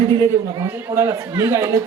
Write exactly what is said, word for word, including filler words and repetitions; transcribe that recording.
Delay देऊ नका, म्हणजे कोणालाच मी गायले.